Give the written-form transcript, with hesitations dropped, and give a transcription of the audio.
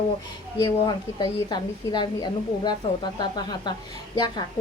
Ye vohaṃ kittayissāmi, girāhi anupubbaso. Sattasahassā yakkhā,